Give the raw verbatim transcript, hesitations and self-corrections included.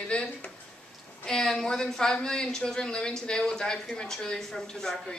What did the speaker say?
And more than five million children living today will die prematurely from tobacco.